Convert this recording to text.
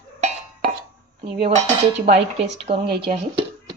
आणि व्यवस्थित याची बारीक पेस्ट करून घ्यायची आहे.